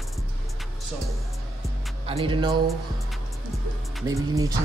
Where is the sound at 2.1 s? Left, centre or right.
Centre.